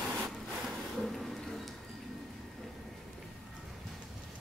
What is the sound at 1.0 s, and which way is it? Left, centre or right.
Music, centre.